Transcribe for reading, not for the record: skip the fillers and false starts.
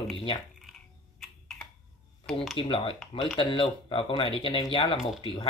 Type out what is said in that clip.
Nội địa Nhật, phun kim loại mới tinh luôn. Rồi con này để cho anh em giá là 1.200.000.